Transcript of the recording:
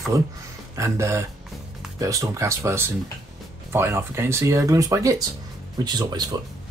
Fun. And a bit of Stormcast versus fighting off against the Gloomspite Gitz, which is always fun.